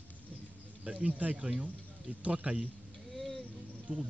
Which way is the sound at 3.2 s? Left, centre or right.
Centre.